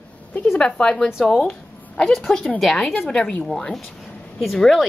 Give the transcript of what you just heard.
I think he's about 5 months old. I just pushed him down. He does whatever you want. He's really